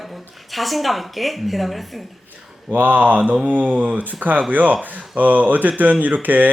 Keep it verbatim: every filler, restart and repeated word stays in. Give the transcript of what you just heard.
뭐 자신감 있게 음. 대답을 했습니다. 와, 너무 축하하고요. 어, 어쨌든 이렇게.